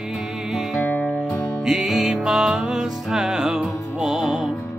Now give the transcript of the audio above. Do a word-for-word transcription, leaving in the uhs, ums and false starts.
He must have walked.